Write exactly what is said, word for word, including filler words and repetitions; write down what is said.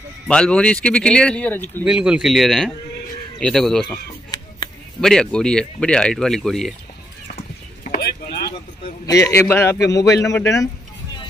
बाल भौरी इसकी भी क्लियर? क्लियर है जी, क्लियर। बिल्कुल क्लियर है। ये देखो दोस्तों, बढ़िया घोड़ी है, बढ़िया हाइट वाली घोड़ी है। भैया एक बार आपके मोबाइल नंबर देना ना।